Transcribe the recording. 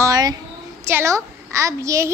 और चलो अब यही।